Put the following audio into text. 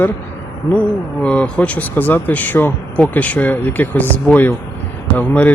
Ну, хочу сказати, що поки що якихось збоїв в мережі.